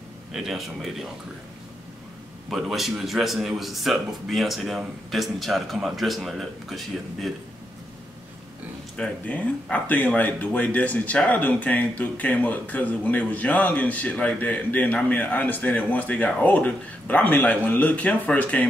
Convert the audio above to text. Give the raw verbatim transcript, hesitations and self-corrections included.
They damn sure made their own career. But the way she was dressing, it was acceptable for Beyonce them Destiny Child to come out dressing like that because she hadn't did it. Back then, I'm thinking like the way Destiny Child them came through, came up because of when they was young and shit like that. And then I mean, I understand that once they got older, but I mean like when Lil Kim first came.